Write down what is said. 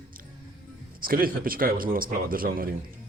Скажіть, хай почекає, важлива справа державного рівня.